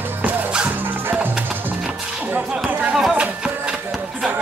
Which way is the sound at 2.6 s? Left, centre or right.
Right.